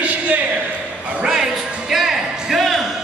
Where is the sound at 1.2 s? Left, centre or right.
Centre.